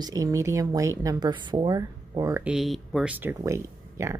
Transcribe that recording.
A medium weight number 4 or a worsted weight yarn.